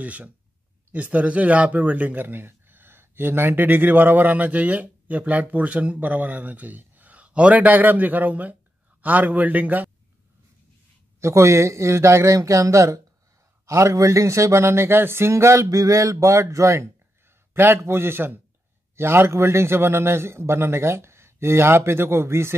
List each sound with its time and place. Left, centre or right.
0.0 s speech: right
11.1 s speech: right
17.6 s a man's voice: right